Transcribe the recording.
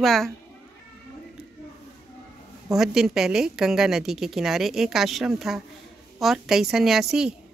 वाह। बहुत दिन पहले गंगा नदी के किनारे एक आश्रम था और कई सन्यासी।